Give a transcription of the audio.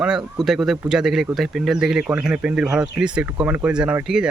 মানে কোথায় কোথায় পূজা দেখলে, কোথায় প্যান্ডেল দেখলে, কোনখানে প্যান্ডেল ভালো, প্লিজ একটু কমেন্ট করে জানাবে, ঠিক আছে?